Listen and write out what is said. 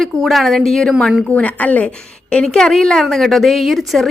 കൂടാണ് അതുകൊണ്ട് ഈ ഒരു മൺകൂന അല്ലേ? എനിക്കറിയില്ലായിരുന്നു കേട്ടോ. അതേ ഈ ഒരു ചെറിയ